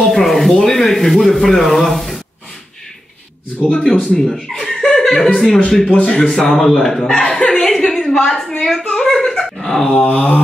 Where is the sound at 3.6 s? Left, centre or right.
Centre.